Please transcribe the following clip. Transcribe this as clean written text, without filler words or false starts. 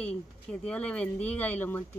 Que Dios le bendiga y lo multiplique.